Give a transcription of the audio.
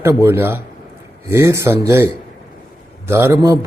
બોલ્યા, હે સંજય, ધર્મ.